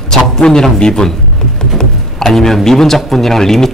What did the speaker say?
적분이랑 미분, 아니면 미분적분이랑 limit.